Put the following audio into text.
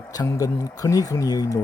장근 그니그니의.